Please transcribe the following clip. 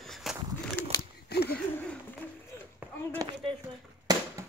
I'm gonna get this way.